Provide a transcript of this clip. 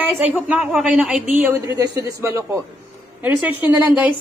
Guys, I hope nakakuha kayo ng idea with regards to this baloko. I-research nyo na lang, guys.